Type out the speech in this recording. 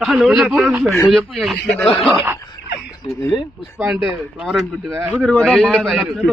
నువ్వు చెప్పు, ఇది పుష్ప అంటే ఫ్లవర్ అనుకుంటువా? Wild fire.